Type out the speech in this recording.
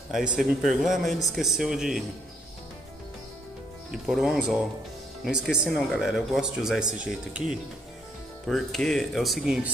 Aí você me pergunta, ah, mas ele esqueceu de pôr o anzol. Não esqueci não, galera. Eu gosto de usar esse jeito aqui, porque é o seguinte,